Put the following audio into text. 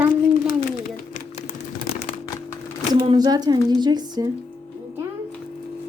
Ben bundan yiyorum. Kızım, onu zaten yiyeceksin. Neden?